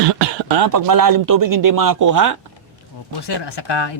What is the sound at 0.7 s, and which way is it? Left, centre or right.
Speech, right.